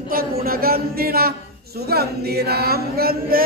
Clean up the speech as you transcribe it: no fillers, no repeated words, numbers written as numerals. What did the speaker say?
గుణగంధిన సుగంధినాం గంధే.